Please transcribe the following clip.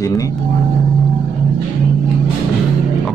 Sini.